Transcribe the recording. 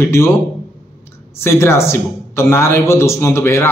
Video ସେଇଥିରେ ଆସିବ। ତ ନାଁ ରହିବ ଦୁଷ୍ମନ୍ତ ବେହେରା।